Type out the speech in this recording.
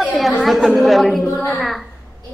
Ya, Mas, Betul sekali. Corona.